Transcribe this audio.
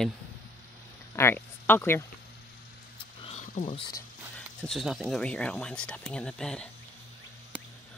All right, all clear. Almost. Since there's nothing over here, I don't mind stepping in the bed.